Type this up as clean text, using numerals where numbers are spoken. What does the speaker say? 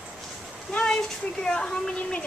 Now I have to figure out how many minutes.